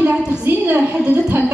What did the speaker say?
على التخزين حددتها.